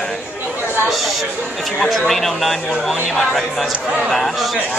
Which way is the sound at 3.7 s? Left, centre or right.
Right.